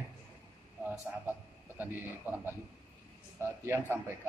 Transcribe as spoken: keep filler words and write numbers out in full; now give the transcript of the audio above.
Uh, sahabat petani Korang Bali, uh, tiang sampaikan.